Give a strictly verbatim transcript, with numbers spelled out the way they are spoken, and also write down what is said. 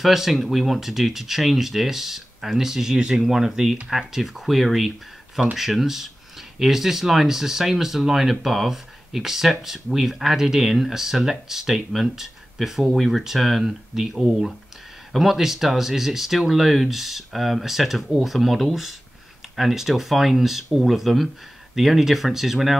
First thing that we want to do to change this, and this is using one of the ActiveQuery functions, is this line is the same as the line above, except we've added in a select statement before we return the all. And what this does is it still loads um, a set of author models, and it still finds all of them. The only difference is we're now